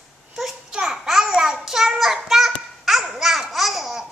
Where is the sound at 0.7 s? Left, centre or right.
Centre.